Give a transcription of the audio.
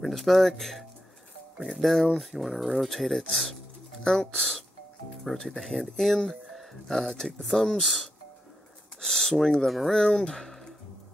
Bring this back, bring it down. You want to rotate it out, rotate the hand in, take the thumbs, swing them around.